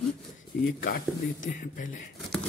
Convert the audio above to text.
ये काट देते हैं पहले।